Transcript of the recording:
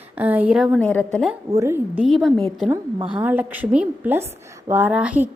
இரவு நேரத்தில் ஒரு தீபம் ஏற்றணும். மகாலட்சுமி ப்ளஸ் வாராகி.